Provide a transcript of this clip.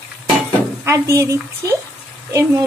আর দিয়ে দিচ্ছি এর।